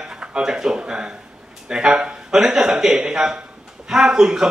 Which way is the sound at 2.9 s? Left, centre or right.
Centre.